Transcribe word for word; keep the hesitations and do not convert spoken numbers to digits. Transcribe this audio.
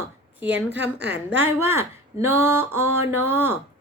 เขียนคำอ่านได้ว่า นอนอ.